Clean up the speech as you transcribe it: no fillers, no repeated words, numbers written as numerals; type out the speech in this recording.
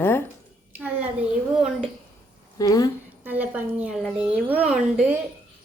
നല്ല ദൈവമുണ്ട്. നല്ല ഭംഗിയുള്ള ദൈവമുണ്ട്.